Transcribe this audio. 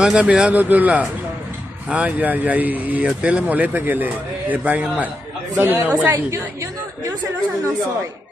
Anda mirando a otro lado. Ah, ya, y a usted le molesta que le paguen mal. Dale una O sea, yo celosa no soy.